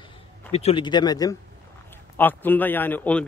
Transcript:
Bir türlü gidemedim. Aklımda yani onu.